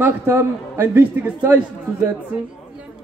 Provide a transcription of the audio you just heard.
Gemacht haben, ein wichtiges Zeichen zu setzen.